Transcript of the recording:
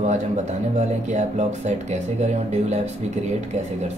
तो आज हम बताने वाले हैं कि app lock set कैसे करें और ड्यूल ऐप्स भी क्रिएट कैसे कर।